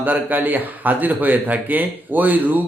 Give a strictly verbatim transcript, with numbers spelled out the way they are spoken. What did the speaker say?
মাদারকালী হাজির হয়ে থাকে, ওই রোগ।